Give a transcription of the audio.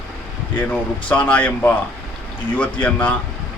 ಏನು ರುಕ್ಸಾನಾ ಎಂಬ ಯುವತಿಯನ್ನು.